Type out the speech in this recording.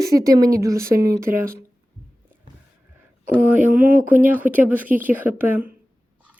Світи, мені дуже сильно интересно. Ой, а у мого коня хоча б скільки хп?